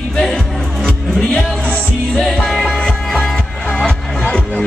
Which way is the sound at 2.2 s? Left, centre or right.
Centre.